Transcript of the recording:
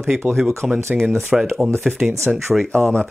People who were commenting in the thread on the 15th century armour.